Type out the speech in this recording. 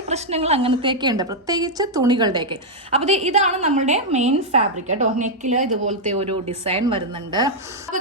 പ്രശ്നങ്ങൾ അങ്ങനത്തെയൊക്കെ ഉണ്ട്, പ്രത്യേകിച്ച് തുണികളുടെയൊക്കെ. അപ്പോൾ ഇതാണ് നമ്മളുടെ മെയിൻ ഫാബ്രിക് കേട്ടോ. നെക്കിൽ ഇതുപോലത്തെ ഒരു ഡിസൈൻ വരുന്നുണ്ട്. അപ്പോൾ